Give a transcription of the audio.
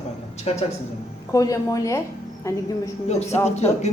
Çıkartacaksınız onu. Kolye molye. Hani gümüş mümüş Yok, sıkıntı altın. yok.